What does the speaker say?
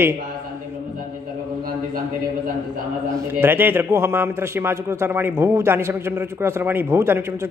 શાંતિ બ્રહ્મ શાંતિ સર્વગુણ શાંતિ શાંતિરેવ શાંતિ સામા શાંતિ. ધ્રતે દ્રગુહમામિત્રશ્રીમા ચુક્ર સર્વાણી ભૂતાની સમીક્ષમ ચુક્ર સર્વાણી ભૂતાની.